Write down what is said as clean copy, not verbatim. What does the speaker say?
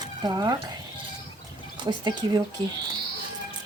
Так. Ось такі вілки.